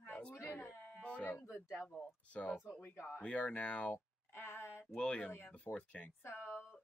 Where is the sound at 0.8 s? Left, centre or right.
Left.